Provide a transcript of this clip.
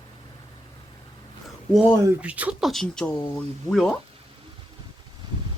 와, 미쳤다 진짜. 이거 뭐야?